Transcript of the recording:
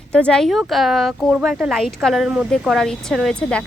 তো যাই হোক, করবো একটা লাইট কালারের মধ্যে করার ইচ্ছা রয়েছে।